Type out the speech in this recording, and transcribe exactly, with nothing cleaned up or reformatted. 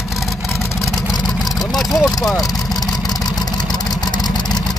How much horsepower?